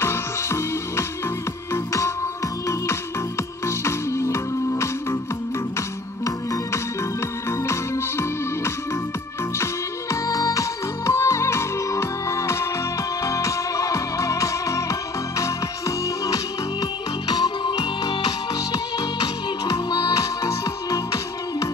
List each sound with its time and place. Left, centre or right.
0.0 s music: left
3.6 s music: left
10.2 s music: left
17.3 s music: left
20.4 s music: left